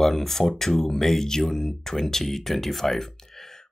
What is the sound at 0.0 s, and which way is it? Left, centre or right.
Speech, centre.